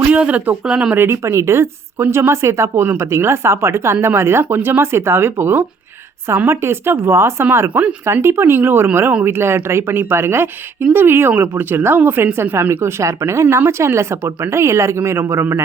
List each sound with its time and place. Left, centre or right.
0.1 s speech: centre
0.9 s speech: right
7.7 s speech: centre
8.0 s speech: right